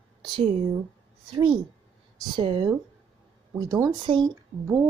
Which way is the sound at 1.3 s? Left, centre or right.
Right.